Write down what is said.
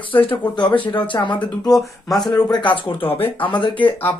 এক্সারসাইজটা করতে হবে সেটা হচ্ছে আমাদের দুটো মাসেলের উপরে কাজ করতে হবে। আমাদেরকে।